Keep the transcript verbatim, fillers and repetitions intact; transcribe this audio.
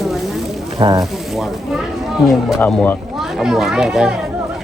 ค่ะ หมวก นี่เอาหมวก เอาหมวกแม่ไป